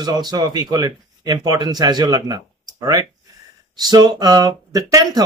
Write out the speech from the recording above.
Is also of equal importance as your Lagna. All right. So the 10th